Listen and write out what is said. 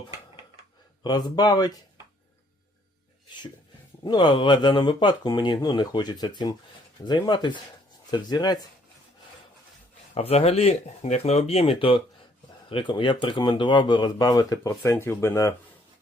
Розбавити. Ну, але в даному випадку мені, ну, не хочеться цим займатися. Це взірець. А взагалі, як на об'ємі, то я б рекомендував би розбавити процентів би на.